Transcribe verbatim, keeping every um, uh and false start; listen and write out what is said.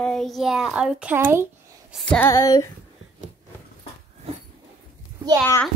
Yeah, okay. So, yeah.